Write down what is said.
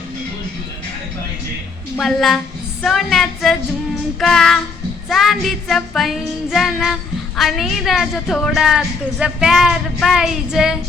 मला सोन्याचा झुमका, चांदीचा पैंजण आणि राजा थोडा तुझा प्यार पाहिजे.